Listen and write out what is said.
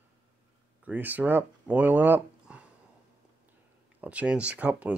Grease her up, oil it up. I'll change the couplers.